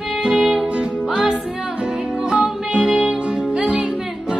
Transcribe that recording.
मेरे पास आने को मेरे गली में।